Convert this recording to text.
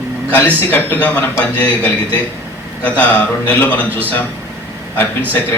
కలిసి కట్టుగా మనం పనిచేయగలిగితే, గత 2 నెలలు మనం చూసాం, అడ్మిన్ సెక్రటరీ.